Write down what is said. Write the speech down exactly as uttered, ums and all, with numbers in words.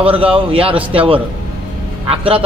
सावरगाव या रस्त्यावर अकरा.